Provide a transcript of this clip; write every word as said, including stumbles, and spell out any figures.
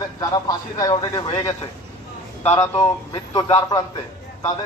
যারা ফাঁসি রায় অলরেডি হয়ে গেছে, তারা তো মৃত্যু দ্বার প্রান্তে, তাদের।